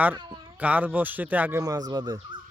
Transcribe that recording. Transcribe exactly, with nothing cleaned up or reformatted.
আর কার বড়শিতে আগে মাছ বাঁধে?